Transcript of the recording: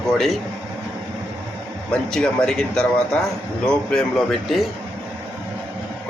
కోడి మంచిగా మరిగిన తర్వాత లో ఫ్లేమ్లో పెట్టి.